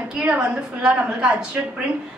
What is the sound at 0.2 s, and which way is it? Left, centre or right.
A woman's voice, centre.